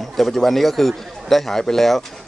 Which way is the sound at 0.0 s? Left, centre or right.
Centre.